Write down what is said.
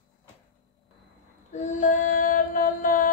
La la la.